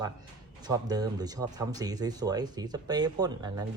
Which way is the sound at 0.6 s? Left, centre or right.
Centre.